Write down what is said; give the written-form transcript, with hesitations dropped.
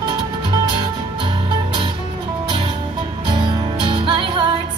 My heart.